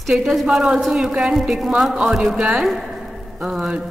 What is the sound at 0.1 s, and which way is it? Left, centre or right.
A man's voice, centre.